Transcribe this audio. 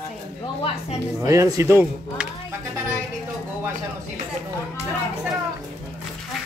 Gowa San Jose. Ayan si Dong. Pagkataray dito, Gowa San Jose, Laguna.